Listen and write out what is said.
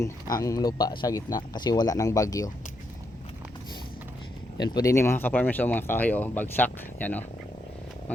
Ang lupa sa gitna kasi wala nang bagyo. Yan po din yung mga ka-farmers o mga kahoy oh, bagsak. Yan oh.